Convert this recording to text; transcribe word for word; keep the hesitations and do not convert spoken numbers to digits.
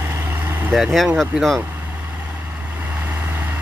แดดแห้งครับพี่น้อง